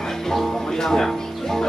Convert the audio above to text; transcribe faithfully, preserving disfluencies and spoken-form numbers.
Pamay lang ya.